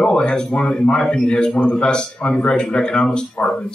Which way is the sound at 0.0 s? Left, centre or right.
Left.